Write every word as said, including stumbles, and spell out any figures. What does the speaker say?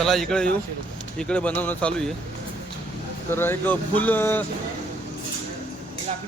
चला, इकडे येऊ. इकडे बनवणं चालू आहे. तर एक फुल.